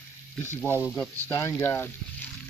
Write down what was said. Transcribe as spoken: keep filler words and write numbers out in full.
This is why we've got the stone guard.